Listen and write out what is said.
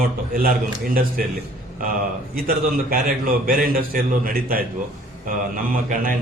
Note ಎಲ್ಲರಿಗೂ ಇಂಡಸ್ಟ್ರಿಯಲ್ಲಿ. ಈ ಥರದೊಂದು ಕಾರ್ಯಗಳು ಬೇರೆ ಇಂಡಸ್ಟ್ರಿಯಲ್ಲೂ ನಡೀತಾ ಇದ್ವು. ನಮ್ಮ ಕನ್ನಡ.